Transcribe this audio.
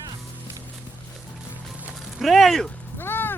Крию!